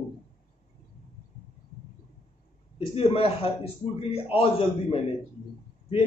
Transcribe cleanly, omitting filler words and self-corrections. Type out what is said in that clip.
इसलिए मैं स्कूल के लिए और जल्दी मैंने की।